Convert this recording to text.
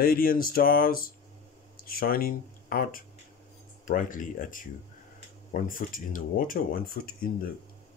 Pleiadian stars shining out brightly at you. One foot in the water, one foot in the